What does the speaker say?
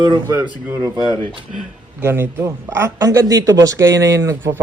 Siguro pare. Ganito. Ah, hanggang dito, boss, kayo na yung nagpa